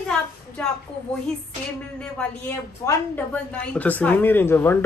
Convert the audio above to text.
जो आपको वही सेम मिलने वाली है 1995। अच्छा, सेम ही रेंज है, वन।